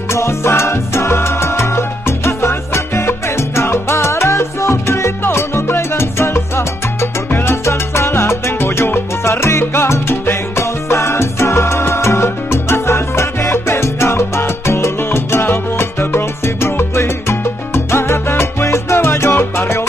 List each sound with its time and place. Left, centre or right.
0.1 s music: left
7.6 s salsa music: left